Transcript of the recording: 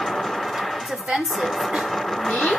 It's offensive. Me?